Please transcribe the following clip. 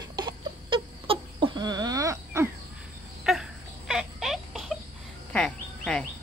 ខែខែ។